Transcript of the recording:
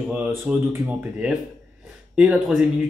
Sur le document PDF. Et la troisième minute.